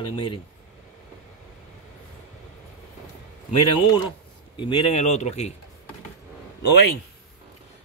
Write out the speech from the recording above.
Miren. Miren uno y miren el otro aquí. ¿Lo ven?